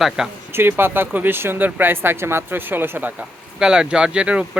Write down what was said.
টাকা। চুরি পাতা খুবই সুন্দর, প্রাইস থাকছে মাত্র 1600 টাকা। কালার জর্জেটের উপর।